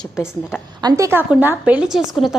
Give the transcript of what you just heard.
చెప్పేసిందట. అంతేకాకుండా పెళ్లి చేసుకున్న.